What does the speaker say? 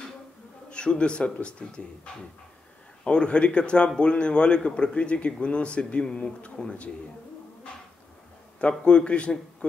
शुद्ध सत्व स्थिति है। और हरिकथा बोलने वाले को प्रकृति के गुणों से भी मुक्त होना चाहिए। तब कोई कृष्ण को।